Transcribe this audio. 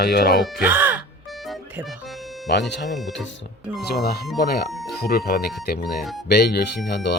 19개. 대박. 많이 참여를 못했어. 하지만 난 한 번에 9를 받아냈기 때문에 매일 열심히 한다.